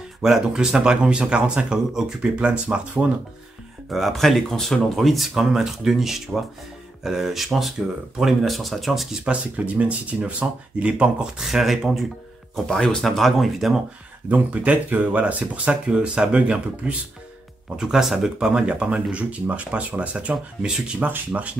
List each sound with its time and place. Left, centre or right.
0.2 s speech: centre
2.3 s speech: centre
3.9 s speech: centre
9.2 s speech: right
11.4 s speech: centre
12.5 s speech: centre
14.3 s speech: right
17.7 s speech: centre
21.0 s speech: right